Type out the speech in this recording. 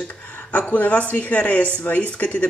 Ако на вас ви харесва, искате да